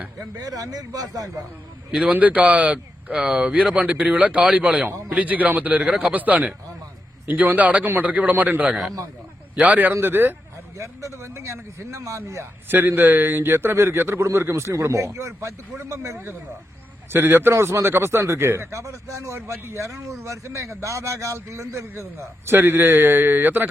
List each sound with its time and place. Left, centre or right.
0.2 s a man's voice: right
1.9 s speech: centre
2.1 s speech: right
2.7 s speech: centre; by 9.9 s right
9.9 s a man's voice: right
10.8 s speech: right
12.6 s a man's voice: right
17.1 s a man's voice: right